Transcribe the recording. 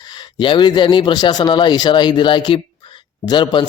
यावेळी त्यांनी प्रशासनाला इशाराही दिला की जर पंच